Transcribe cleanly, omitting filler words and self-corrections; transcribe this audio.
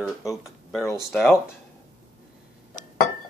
Oak Barrel Stout.